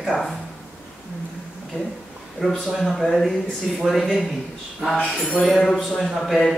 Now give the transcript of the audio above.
Kapha. Ok? Erupções na pele se forem vermelhas. Se forem erupções na pele.